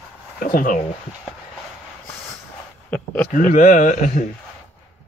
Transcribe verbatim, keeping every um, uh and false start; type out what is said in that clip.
Hell no. Screw that.